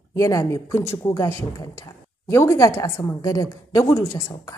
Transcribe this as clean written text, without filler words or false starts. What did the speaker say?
Yana mai finciko gashin kanta. Ya wurga ta a saman gadon, da gudu ta sauka.